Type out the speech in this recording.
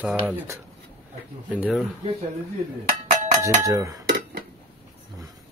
Salt. And here ginger.